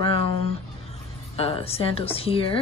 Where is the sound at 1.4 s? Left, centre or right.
Centre.